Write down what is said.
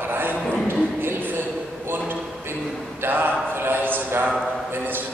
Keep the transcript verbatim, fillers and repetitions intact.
Rein und helfe und bin da vielleicht sogar, wenn es für